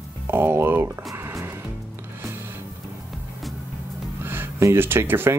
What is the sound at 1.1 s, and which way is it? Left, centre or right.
Music, right.